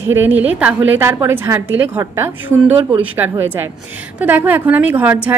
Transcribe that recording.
ঝেড়ে নিলে তাহলে তারপরে ঝাড় দিলে ঘরটা সুন্দর পরিষ্কার হয়ে যায়। তো দেখো এখন আমি ঘর ঝাড়